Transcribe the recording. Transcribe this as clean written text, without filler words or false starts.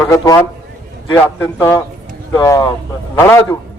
प्रगतवान जे अत्यंत लढा देऊन.